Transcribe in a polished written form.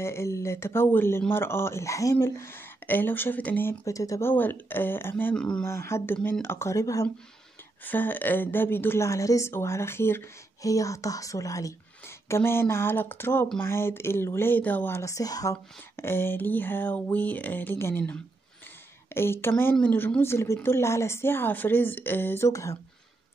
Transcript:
التبول للمرأة الحامل، لو شافت ان هي بتتبول امام حد من اقاربها فده بيدل على رزق وعلى خير هي هتحصل عليه، كمان على اقتراب ميعاد الولادة وعلى صحة ليها ولجنينها. كمان من الرموز اللي بتدل على السعة في رزق زوجها.